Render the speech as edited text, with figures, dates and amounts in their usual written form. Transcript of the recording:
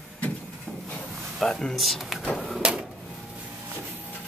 Buttons.